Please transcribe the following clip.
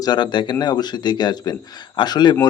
যারা দেখেন নাই অবশ্যই দেখে আসবেন। আসলে।